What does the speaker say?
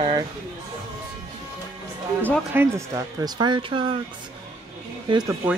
There's all kinds of stuff. There's fire trucks. There's the Boy